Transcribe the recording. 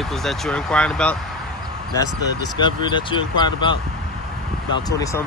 Vehicles that you're inquiring about. That's the Discovery that you inquired about. About 20 some.